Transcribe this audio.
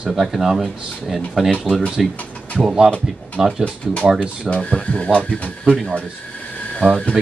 Of economics and financial literacy to a lot of people, not just to artists, but to a lot of people, including artists, to make